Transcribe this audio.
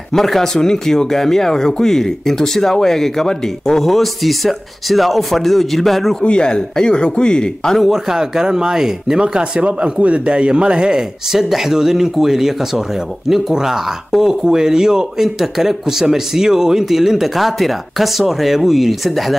Markaasuu ninkii hogaamiyaha wuxuu ku yidhi, intuu sidaa u eegay gabadhii oo hoostiisa sidaa u fadhido jilbaha dhulka u yaal, ayuu wuxuu ku yidhi: anigu warkaaga garan maaye, nimankaas sabab aan ku wada daaye ma lehe, e saddexdooda ninku weheliye ka soo reebo, ninku raaca oo ku weheliyo inta kale ku samarsiiyo oo inta ilinta kaa tira ka soo reebuu yidhi saddexdaa.